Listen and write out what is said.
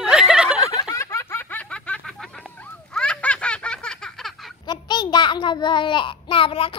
Ketiga, nggak boleh nabrak.